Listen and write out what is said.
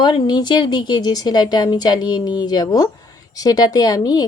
নিচের দিকে যে সেলাইটা আমি চালিয়ে নিয়ে যাব সেটাতে আমি